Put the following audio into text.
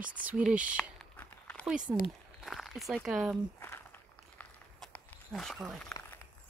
Swedish poison. It's like, how do you call it?